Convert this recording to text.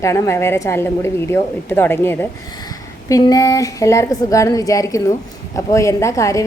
വേറെ ചാനലും കൂടി വീഡിയോ ഇട്ട് തുടങ്ങിയത്. പിന്നെ എല്ലാവർക്കും സുഖമാണെന്ന് വിചാരിക്കുന്നു. അപ്പോൾ എന്താ കാര്യം?